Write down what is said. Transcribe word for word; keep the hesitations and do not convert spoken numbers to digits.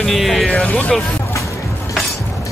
Noodles.